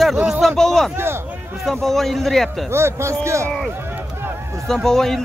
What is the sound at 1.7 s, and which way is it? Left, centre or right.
Speech, centre.